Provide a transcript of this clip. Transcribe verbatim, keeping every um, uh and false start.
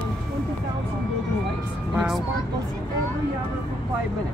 twenty thousand golden lights. And it Wow. sparkles every hour for five minutes.